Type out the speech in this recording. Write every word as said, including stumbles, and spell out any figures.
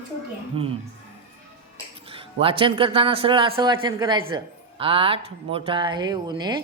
छोटी आहे. हम्म. वाचन करताना सरळ असं वाचन करायचं, आठ मोठा आहे उणे.